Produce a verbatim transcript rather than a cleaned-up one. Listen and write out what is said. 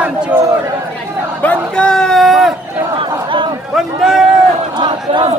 Vande Vande.